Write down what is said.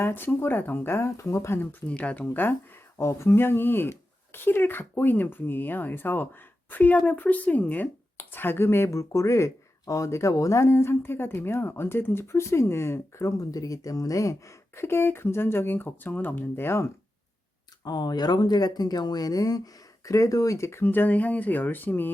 친구라던가 동업하는 분이라던가 분명히 키를 갖고 있는 분이에요. 그래서 풀려면 풀 수 있는 자금의 물꼬를 내가 원하는 상태가 되면 언제든지 풀 수 있는 그런 분들이기 때문에 크게 금전적인 걱정은 없는데요. 여러분들 같은 경우에는 그래도 이제 금전을 향해서 열심히